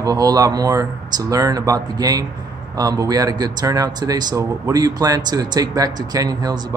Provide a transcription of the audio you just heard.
A whole lot more to learn about the game, but we had a good turnout today. So what do you plan to take back to Canyon Hills about?